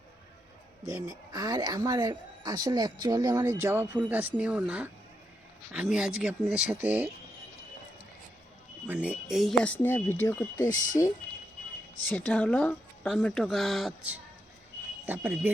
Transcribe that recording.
দেন আর আমার আসলে অ্যাকচুয়ালি আমার এই জবা ফুল গাছ নিয়েও না, আমি আজকে আপনাদের সাথে মানে এই গাছ নিয়ে ভিডিও করতে এসেছি। সেটা হলো টমেটো গাছ, তারপরে।